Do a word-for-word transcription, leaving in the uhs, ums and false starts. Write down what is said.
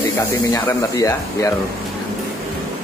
Dikasih minyak rem tadi ya, biar.